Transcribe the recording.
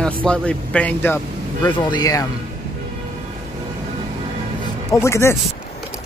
A slightly banged up Griswold EM. Oh, look at this!